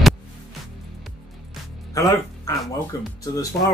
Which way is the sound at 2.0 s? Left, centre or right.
Centre.